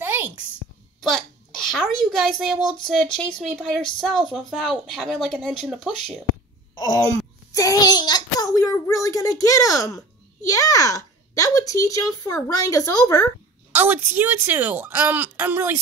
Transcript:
Thanks. But how are you guys able to chase me by yourselves without having, like, an engine to push you? Dang, I thought we were really gonna get him. Yeah, that would teach him for running us over. Oh, it's you two. I'm really